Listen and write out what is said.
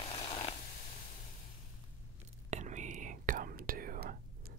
And we come to